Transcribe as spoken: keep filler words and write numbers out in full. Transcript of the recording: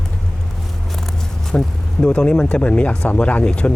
มันดูตรงนี้มันจะเหมือนมีอักษรโบราณอีกชุด